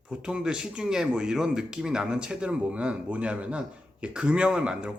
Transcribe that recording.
보통들 시중에 뭐 이런 느낌이 나는 채들은 보면 뭐냐면은 금형을 만들어.